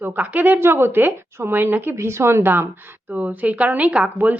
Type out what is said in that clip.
তো কাকেদের জগতে সময়ের নাকি ভীষণ দাম। তো সেই কারণেই কাক বলছে।